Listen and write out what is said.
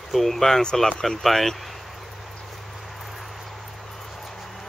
ตูมบ้างสลับกันไป